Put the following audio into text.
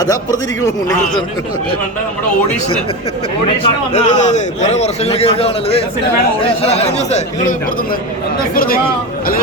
അതപ്പുറത്തിരിക്കണു ഉണ്ണികൃഷ്ണൻ. പണ്ട് നമ്മുടെ ഓഡീഷന് വന്ന കുറെ വർഷങ്ങൾക്ക് ശേഷമാണല്ലേ? നിങ്ങൾ ഇപ്പുറത്തുനിന്ന് ഇപ്പുറത്തേക്ക് അല്ലെങ്കിൽ.